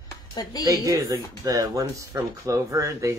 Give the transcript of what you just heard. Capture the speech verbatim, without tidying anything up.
But these... They do. The, the ones from Clover, they